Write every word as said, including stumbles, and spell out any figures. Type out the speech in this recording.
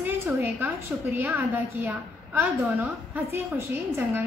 ने चूहे का शुक्रिया अदा किया और दोनों हंसी खुशी जंगल।